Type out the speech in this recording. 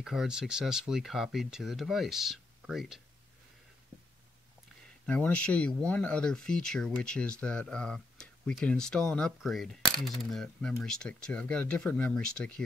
Card successfully copied to the device. Great. Now I want to show you one other feature, which is that we can install an upgrade using the memory stick too. I've got a different memory stick here.